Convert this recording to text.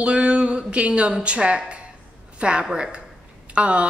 Blue gingham check fabric.